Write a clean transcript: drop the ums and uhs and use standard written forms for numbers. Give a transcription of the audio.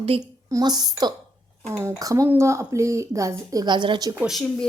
अगदी मस्त खमंग आपली गाजराची कोशिंबीर.